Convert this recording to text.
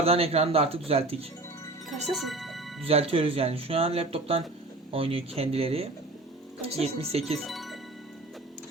Ekranı da artık düzelttik. Kaçtasın? Düzeltiyoruz yani. Şu an laptop'tan oynuyor kendileri. Kaçtasın? 78.